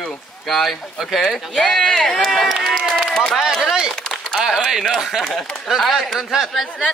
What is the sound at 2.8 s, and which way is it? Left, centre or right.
Run, centre.